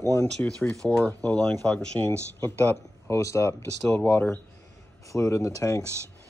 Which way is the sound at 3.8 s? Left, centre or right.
Left.